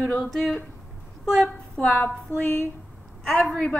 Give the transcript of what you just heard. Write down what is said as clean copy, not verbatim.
Doodle doot, flip, flop, flea. Everybody.